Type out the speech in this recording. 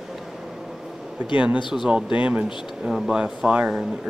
Again, this was all damaged by a fire in the